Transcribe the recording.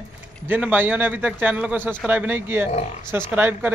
जिन भाइयों ने अभी तक चैनल को सब्सक्राइब नहीं किया है, सब्सक्राइब करें।